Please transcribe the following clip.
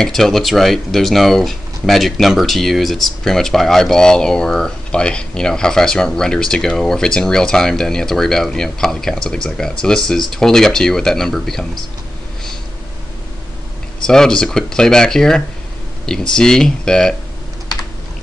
Until it looks right. There's no magic number to use. It's pretty much by eyeball or by, you know, how fast you want renders to go, or if it's in real time, then you have to worry about, you know, polycounts and things like that. So this is totally up to you what that number becomes. So just a quick playback here. You can see that